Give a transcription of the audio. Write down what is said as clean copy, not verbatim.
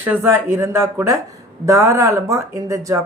இருந்தால் கூட தாராளமாக இந்த ஜாப்.